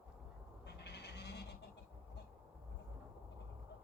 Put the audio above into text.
(no speech)